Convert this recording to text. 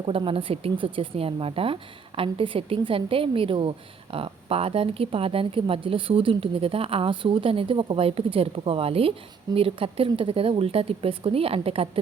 కూడా మన సెట్టింగ్స్ వచ్చేసినాయి అనమాట. అంటే సెట్టింగ్స్ అంటే మీరు పాదానికి పాదానికి మధ్యలో సూది ఉంటుంది కదా, ఆ సూది అనేది ఒక వైపుకి జరుపుకోవాలి. మీరు కత్తెర ఉంటుంది కదా, ఉల్టా తిప్పేసుకుని, అంటే కత్తెర.